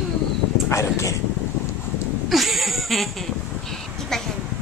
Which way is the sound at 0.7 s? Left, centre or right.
Left.